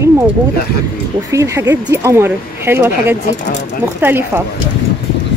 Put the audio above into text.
موجودة، وفي الحاجات دي قمر، حلوة الحاجات دي مختلفة.